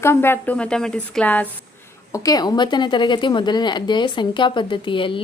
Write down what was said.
Welcome back to mathematics class. Okay, ಒಂಬತ್ತನೇ ತರಗತಿ ಮೊದಲನೇ ಅಧ್ಯಾಯ ಸಂಖ್ಯಾ ಪದ್ಧತಿಯಲ್ಲಿ.